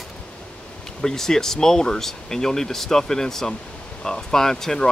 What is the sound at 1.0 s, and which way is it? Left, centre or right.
Speech, centre.